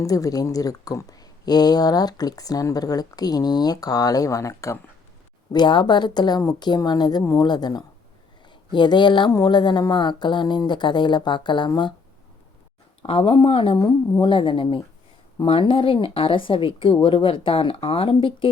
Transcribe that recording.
விரைந்திருக்கும் ARR clicks நண்பர்களுக்கு இனிய காலை வணக்கம். வியாபாரத்தில் முக்கியமானது மூலதனம். எதையெல்லாம் மூலதனமாக ஆக்கலான்னு இந்த கதையில் பார்க்கலாமா? அவமானமும் மூலதனமே. மன்னரின் அரசவைக்கு ஒருவர் தான் ஆரம்பிக்க.